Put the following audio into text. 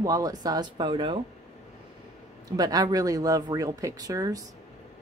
Wallet size photo. But I really love real pictures.